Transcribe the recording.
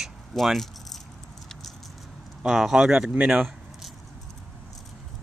One. Holographic minnow.